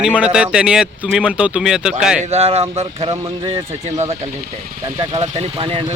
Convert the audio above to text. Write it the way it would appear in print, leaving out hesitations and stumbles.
त्यांनी म्हणत आहेत त्यांनी आहेत, तुम्ही म्हणतो तुम्ही आहे, तर काय? पाणीदार आमदार खरं म्हणजे सचिनदादा कल्याणचे आहे. त्यांच्या काळात त्यांनी पाणी आणलं.